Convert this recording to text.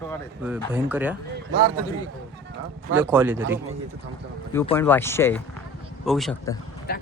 भयंकर या लय कॉल आहे तरी. व्ह्यू पॉईंट 500 आहे, बघू शकता.